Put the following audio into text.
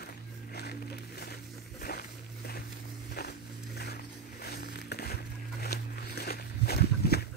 (no speech)